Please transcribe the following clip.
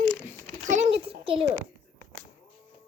Kalem getirip geliyorum.